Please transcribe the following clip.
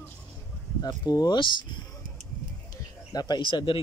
Tapos napa isa diri.